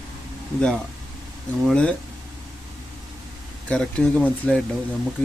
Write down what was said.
ഇതാ നമ്മൾ കറക്റ്റ് നിങ്ങൾക്ക് മനസ്സിലായിട്ടുണ്ടാവും. നമുക്ക്.